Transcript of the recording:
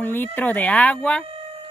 Un litro de agua.